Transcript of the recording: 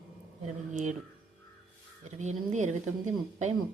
27, 28, 29, 30.